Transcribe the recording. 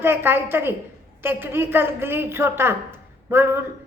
काहीतरी technical glitch होता म्हणून.